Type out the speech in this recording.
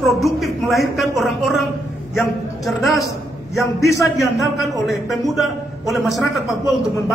Produktif melahirkan orang-orang yang cerdas, yang bisa diandalkan oleh pemuda, oleh masyarakat Papua untuk membangun.